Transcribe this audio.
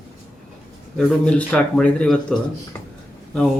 ಎರಡು mill start ಮಾಡಿದರೆ ಇವತ್ತು ನಾವು.